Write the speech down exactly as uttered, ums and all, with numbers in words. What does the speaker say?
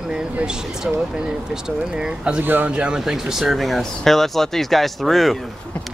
Which it's still open, and if they're still in there. How's it going, gentlemen? Thanks for serving us. Here, let's let these guys through.